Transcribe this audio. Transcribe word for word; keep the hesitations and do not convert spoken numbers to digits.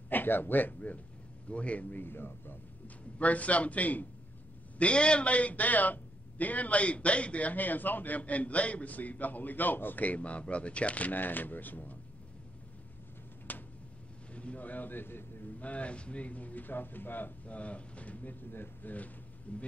Got wet, really. Go ahead and read, uh, brother. Verse seventeen. Then laid their, then laid they their hands on them, and they received the Holy Ghost. Okay, my brother, chapter nine and verse one. And you know, Elder, it, it reminds me when we talked about, uh, it mentioned that the, the